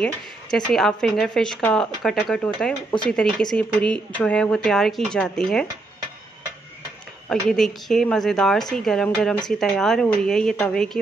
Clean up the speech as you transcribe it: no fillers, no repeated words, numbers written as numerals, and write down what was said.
है। जैसे आप फिंगर फ़िश का कटाकट होता है उसी तरीके से ये पूरी जो है वो तैयार की जाती है। और ये देखिए मज़ेदार सी गरम गरम सी तैयार हो रही है। ये तवे के।